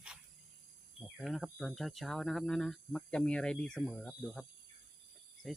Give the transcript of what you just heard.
บอกแล้วนะครับตอนเช้าๆนะครับนะมักจะมีอะไรดีเสมอครับดูครับ